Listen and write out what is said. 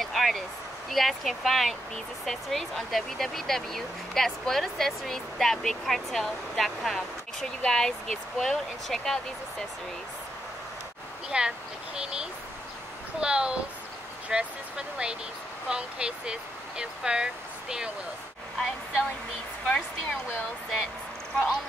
Artists. You guys can find these accessories on www.spoiledaccessories.bigcartel.com. Make sure you guys get spoiled and check out these accessories. We have bikinis, clothes, dresses for the ladies, phone cases, and fur steering wheels. I am selling these fur steering wheel sets for only